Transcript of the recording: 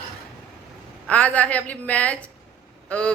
आज आहे आपली मॅच.